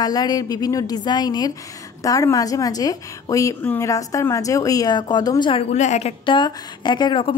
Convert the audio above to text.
কালারের, বিভিন্ন ডিজাইনের। তার মাঝে মাঝে ওই রাস্তার মাঝে ওই কদম ঝাড়গুলো এক একটা এক এক রকম।